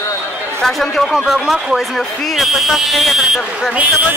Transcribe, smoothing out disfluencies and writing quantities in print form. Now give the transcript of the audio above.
Tá achando que eu vou comprar alguma coisa, meu filho, a coisa tá feia pra mim e pra você.